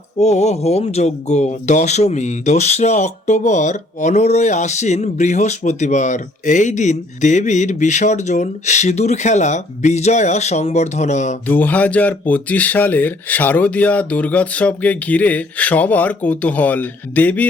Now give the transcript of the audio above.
ও হোমযজ্ঞ। Dashami 2রা October 15ই আশ্বিন বৃহস্পতিবার। এই দিন দেবীর বিসর্জন, সিঁদুর খেলা, বিজয়া সংবর্ধনা। 2025 সালের শারদীয়া দুর্গোৎসবকে ঘিরে সবার কৌতূহল। দেবী।